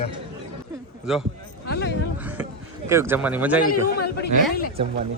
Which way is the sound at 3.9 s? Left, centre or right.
Left.